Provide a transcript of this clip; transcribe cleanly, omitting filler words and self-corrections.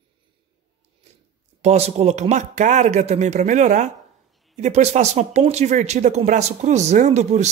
Posso colocar uma carga também para melhorar. E depois faço uma ponte invertida com o braço cruzando por